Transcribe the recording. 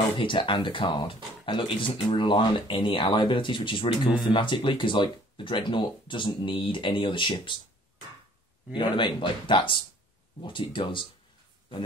Hitter and a card. And look, it doesn't rely on any ally abilities, which is really cool thematically, because like the Dreadnought doesn't need any other ships. You know what I mean? Like, that's what it does. And